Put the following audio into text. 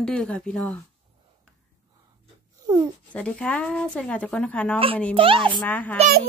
ดื้อค่ะพี่น้อง สวัสดีค่ะ สวัสดีค่ะทุกคนนะคะเนาะ มื้อนี้แม่น้อยมาหา